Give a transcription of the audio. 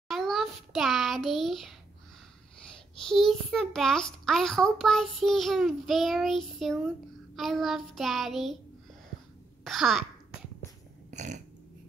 I love Daddy. He's the best. I hope I see him very soon. I love Daddy. Cut.